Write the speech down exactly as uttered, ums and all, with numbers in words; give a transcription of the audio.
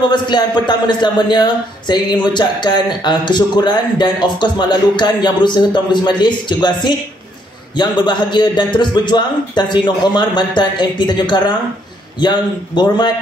Bapak sekalian, pertama dan selamanya saya ingin mengucapkan uh, kesyukuran dan of course melalukan yang berusaha Tuan Pengerusi Majlis, Cikgu Asih, yang berbahagia dan terus berjuang, Tan Sri Noh Omar, mantan M P Tanjung Karang, yang berhormat.